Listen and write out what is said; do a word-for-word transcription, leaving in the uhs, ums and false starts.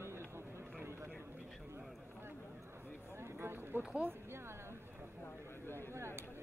Au trot.